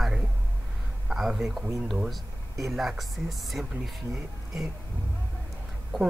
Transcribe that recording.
Avec Windows et l'accès simplifié et.